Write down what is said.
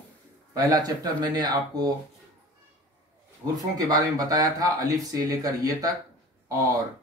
पहला चैप्टर मैंने आपको हुर्फों के बारे में बताया था, अलिफ से लेकर ये तक, और।